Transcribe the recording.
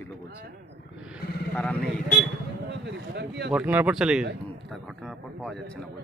বলছে তারা নেই এখানে। ঘটনার পর চালিয়ে গেছে। তার ঘটনার পর পাওয়া যাচ্ছে না বলছে।